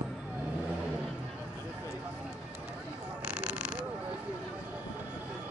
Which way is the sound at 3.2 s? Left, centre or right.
Centre.